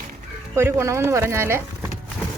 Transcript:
ഒരു ഗുണമെന്ന് പറഞ്ഞാൽ.